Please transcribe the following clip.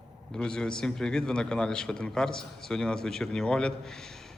Друзі, усім привіт! Ви на каналі Швиден Карс. Сьогодні у нас вечірній огляд.